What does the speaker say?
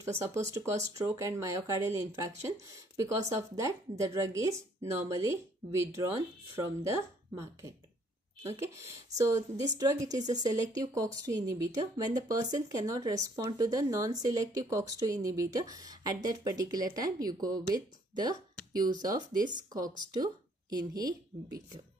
Was supposed to cause stroke and myocardial infarction. Because of that, the drug is normally withdrawn from the market. Okay, so this drug, it is a selective Cox2 inhibitor. When the person cannot respond to the non-selective Cox2 inhibitor, at that particular time you go with the use of this Cox2 inhibitor.